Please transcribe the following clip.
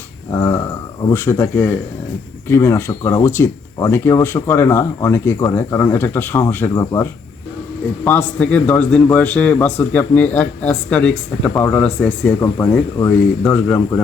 অবশ্যই তাকে কৃমিনাশক করা উচিত। অনেকে অবশ্য করে না, অনেকেই করে, কারণ এটা একটা সাহসের ব্যাপার। এই 5 থেকে 10 দিন বয়সে বাছুরকে আপনি অ্যাসকারিক্স একটা পাউডার আছে এসিআই কোম্পানির, ওই 10 গ্রাম করে।